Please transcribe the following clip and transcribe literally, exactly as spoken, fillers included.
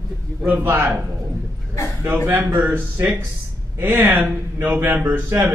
Revival, November sixth and November seventh.